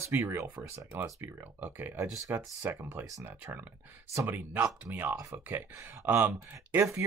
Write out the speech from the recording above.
Be real for a second. Let's be real. Okay, I just got second place in that tournament. Somebody knocked me off. Okay. If